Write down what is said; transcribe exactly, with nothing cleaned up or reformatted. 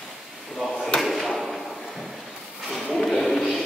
Und auch verändert haben. Obwohl der